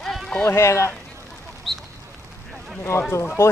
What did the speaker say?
公平が。公。